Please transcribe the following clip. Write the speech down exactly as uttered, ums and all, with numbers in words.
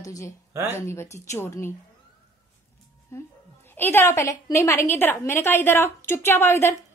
तुझे गंदी बच्ची चोरनी। इधर आओ पहले, नहीं मारेंगे, इधर आओ। मैंने कहा इधर आओ, चुपचाप आओ इधर।